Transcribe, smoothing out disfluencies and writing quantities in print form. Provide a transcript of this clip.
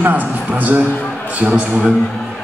14 dní v Praze s Jaroslavem.